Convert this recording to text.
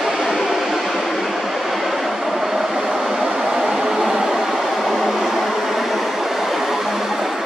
(no speech)